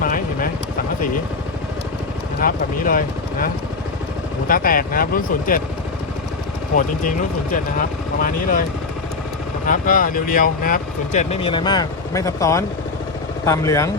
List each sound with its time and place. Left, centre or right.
0.0 s vehicle: left
2.4 s speech: left
4.4 s speech: left
8.2 s speech: left
9.6 s speech: left; by 13.9 s centre